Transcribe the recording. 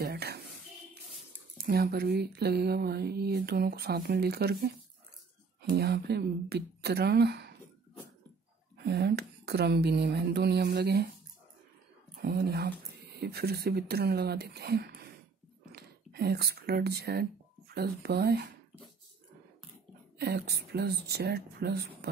यहाँ पर भी लगेगा भाई, ये दोनों को साथ में लेकर के यहाँ पे वितरण एंड क्रम विनिमय दो नियम लगे हैं। और यहाँ पे फिर से वितरण लगा देते हैं, x plus z plus y, x plus z plus y।